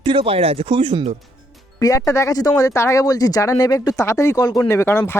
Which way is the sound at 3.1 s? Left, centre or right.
Left.